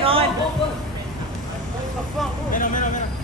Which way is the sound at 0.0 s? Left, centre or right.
Centre.